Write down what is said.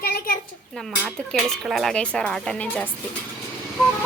ನಮ್ಮ ಮಾತು ಕೇಳಿಸ್ಕೊಳ್ಳಲ್ಲ ಗೈಸ್, ಅವ್ರ ಆಟನೇ ಜಾಸ್ತಿ.